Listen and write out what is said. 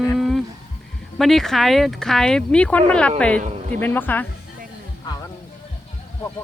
ม บัดนี้ขายมีคนมารับไปติเป็นบ่คะ เอากัน พวก